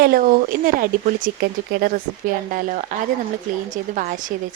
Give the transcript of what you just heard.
Hello, ഇന്നൊരു അടിപൊളി chicken ചുക്കയുടെ recipe കണ്ടാലോ. ആദ്യം നമ്മൾ ക്ലീൻ ചെയ്ത് വാഷ് ചെയ്ത്.